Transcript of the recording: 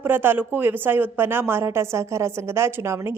ತಾಲೂಕು ವ್ಯವಸಾಯೋತ್ಪನ್ನ ಮಾರಾಟ ಸಹಕಾರ ಸಂಘದ ಚುನಾವಣೆಗೆ.